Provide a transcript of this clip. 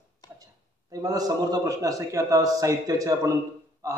अच्छा, तर माझा समोरचा प्रश्न असा की आता साहित्याचे आपण आहात.